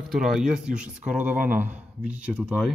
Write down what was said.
Która jest już skorodowana, widzicie tutaj.